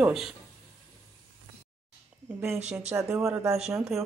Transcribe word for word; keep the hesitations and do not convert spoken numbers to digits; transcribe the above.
Hoje. Bem, gente, já deu hora da janta, eu